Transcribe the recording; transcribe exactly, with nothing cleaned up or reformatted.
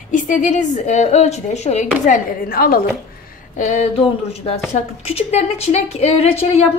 İstediğiniz e, ölçüde şöyle güzellerini alalım. E, dondurucuda. Küçüklerine çilek e, reçeli yapmak.